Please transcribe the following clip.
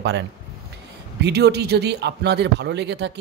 পারেন। ভিডিওটি যদি আপনাদের ভালো লেগে থাকে।